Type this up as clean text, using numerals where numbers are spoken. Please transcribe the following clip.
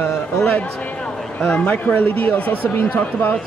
OLED, micro LED is also being talked about.